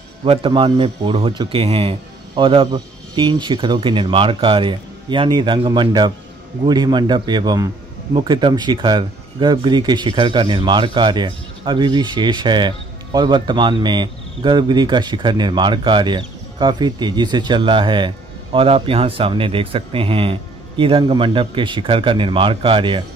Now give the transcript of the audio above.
वर्तमान में पूर्ण हो चुके हैं और अब 3 शिखरों के निर्माण कार्य यानी रंग मंडप, गूढ़ी मंडप एवं मुख्यतम शिखर गर्भगृह के शिखर का निर्माण कार्य अभी भी शेष है और वर्तमान में गर्भगृह का शिखर निर्माण कार्य काफ़ी तेज़ी से चल रहा है। और आप यहाँ सामने देख सकते हैं कि रंग मंडप के शिखर का निर्माण कार्य।